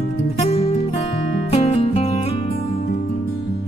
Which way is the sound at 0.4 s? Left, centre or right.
Left.